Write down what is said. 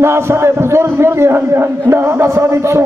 نہ ساݙے بزرگ وکے ہن، نہ اساں وکسوں۔